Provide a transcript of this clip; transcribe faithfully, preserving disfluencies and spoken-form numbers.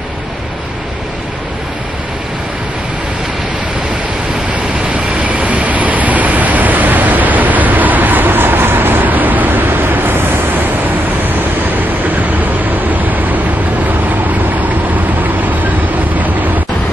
(no speech)